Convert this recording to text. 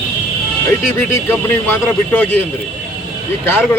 IT BT ಕಂಪ್ನಿಗೆ ಮಾತ್ರ ಬಿಟ್ಟೋಗಿ ಅಂದ್ರಿ. ಈ ಕಾರ್ಗಳು.